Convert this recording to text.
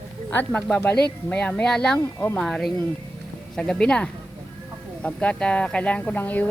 At magbabalik maya-maya lang o maaaring sa gabi na. Pagkat kailangan ko nang iuwi.